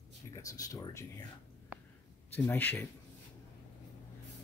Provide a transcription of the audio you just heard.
You got some storage in here. It's in nice shape.